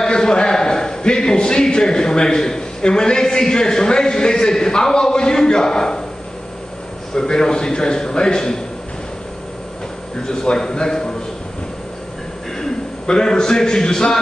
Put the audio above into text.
Guess what happens? People see transformation. And when they see transformation, they say, I want what you got. But if they don't see transformation, you're just like the next person. But ever since you decided